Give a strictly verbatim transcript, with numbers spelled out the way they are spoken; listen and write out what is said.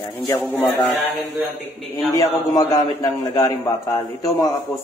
Yan, hindi ako gumagamit. Gayahin ko yung technique. Hindi ako gumagamit ng lagaring bakal. Ito mga kakusay.